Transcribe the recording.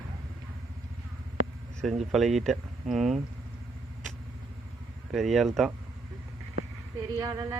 செஞ்சு பழகிட்டேன். பெரிய ஆள் தான். பெரிய ஆளெல்லாம்.